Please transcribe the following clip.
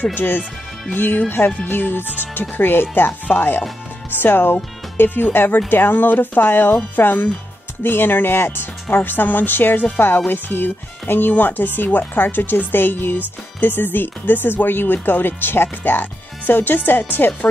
Cartridges you have used to create that file. So if you ever download a file from the internet or someone shares a file with you and you want to see what cartridges they use, this is where you would go to check that. So just a tip for